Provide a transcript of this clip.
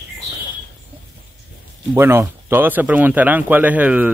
Bueno, todos se preguntarán cuál es el